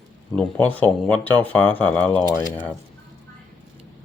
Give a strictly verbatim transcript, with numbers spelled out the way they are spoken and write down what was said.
หลวงพ่อสงฆ์วัดเจ้าฟ้าสารลอยนะครับ